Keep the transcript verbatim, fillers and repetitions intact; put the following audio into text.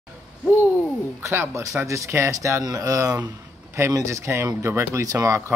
Woo! Cloudbucks. I just cashed out and um payment just came directly to my card.